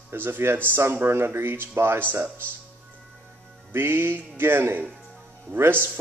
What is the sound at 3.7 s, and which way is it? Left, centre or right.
Speech, right.